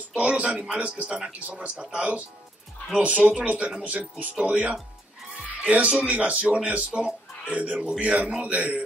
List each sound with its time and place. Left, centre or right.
0.1 s speech: right
0.7 s speech: right
1.0 s speech: centre